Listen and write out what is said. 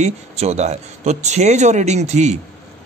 14 है। तो 6 जो रीडिंग थी।